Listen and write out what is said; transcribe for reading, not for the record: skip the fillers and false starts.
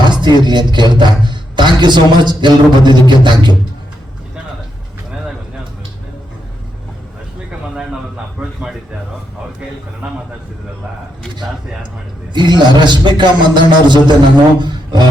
ಜಾಸ್ತಿ ಇರಲಿ ಅಂತ ಕೇಳ್ತಾ, thank you so much. ಎಲ್ಲರೂ ಬಂದಿದ್ದಕ್ಕೆ thank you. ಕೊನೆಯದಾಗಿ ಒಂದೇ ಒಂದು ಪ್ರಶ್ನೆ. ರಶ್ಮಿಕಾ ಮಂದಣ್ಣ ಅವ್ರನ್ನ ಅಪ್ರೋಚ್ ಮಾಡಿದ್ಯಾರೋ? ಅವ್ರ ಕೈಯಲ್ಲಿ ಕನ್ನಡ ಮಾತಾಡ್ತಿದ್ರಲ್ಲ, ಈ ಸಾಹಸ ಯಾರು ಮಾಡಿದ್ರು? ಇಲ್ಲ, ರಶ್ಮಿಕಾ ಮಂದಣ್ಣ ಅವ್ರ ಜೊತೆ ನಾನು.